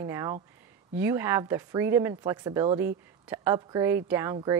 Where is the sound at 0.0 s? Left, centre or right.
Centre.